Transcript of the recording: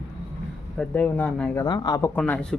పెద్దవి ఉన్నాయి కదా, ఆ పక్క ఉన్నాయి.